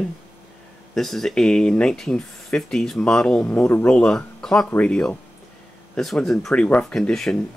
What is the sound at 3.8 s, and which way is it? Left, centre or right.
Speech, centre.